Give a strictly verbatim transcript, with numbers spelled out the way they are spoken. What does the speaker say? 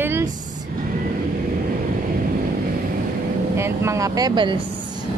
And mga pebbles.